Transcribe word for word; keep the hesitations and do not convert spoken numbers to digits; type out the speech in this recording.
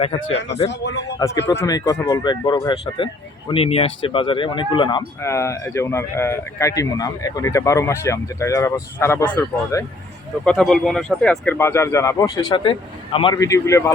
দেখাচ্ছি আপনাদের। আজকে প্রথমেই কথা বলবো এক বড় ভাইয়ের সাথে। উনি নিয়ে আসছে বাজারে অনেকগুলো নাম, আহ, এই যে ওনার কাটিমন আম, এখন এটা বারো মাসি আম, যেটা সারা বছর সারা বছর পাওয়া যায়। তো কথা বলবো ওনার সাথে, আজকের বাজার জানাবো, সেই সাথে আমার ভিডিওগুলো ভালো।